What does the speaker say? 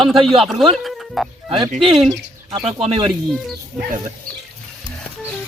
આમ થઈ ગયું આપણું કોણ હવે પીન આપણે કોમે વળી ગઈ. બરાબર.